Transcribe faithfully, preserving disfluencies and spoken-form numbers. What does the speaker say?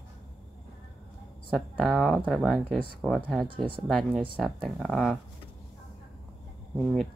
សត្វតោត្រូវបានគេស្គាល់ថាជាស្ដេចនៃសត្វទាំងអស់មានមាឌ។